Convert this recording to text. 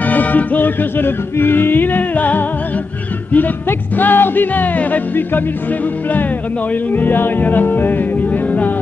Aussitôt que je le fuis, il est là. Il est extraordinaire, et puis comme il sait vous plaire, non, il n'y a rien à faire, il est là.